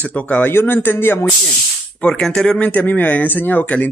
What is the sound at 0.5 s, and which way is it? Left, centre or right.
Speech, left.